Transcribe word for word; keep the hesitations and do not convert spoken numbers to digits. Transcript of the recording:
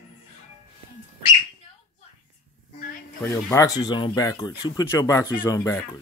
Or your boxers on backwards. Who put your boxers on backwards?